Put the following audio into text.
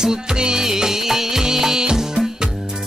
Putri.